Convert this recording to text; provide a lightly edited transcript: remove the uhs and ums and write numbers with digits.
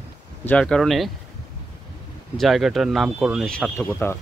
যার কারণে জায়গাটার নামকরণের সার্থকতা।